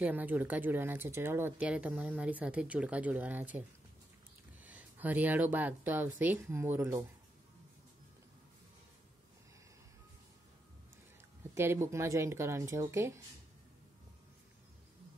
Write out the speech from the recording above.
એમાં જોડકા જોડવાના છે. ચલો, અત્યારે તમારે મારી સાથે જ જોડકા જોડવાના છે. હરિયાળો બાગ તો આવશે મોરલો. અત્યારે બુકમાં જોઈન્ટ કરવાનું છે, ઓકે.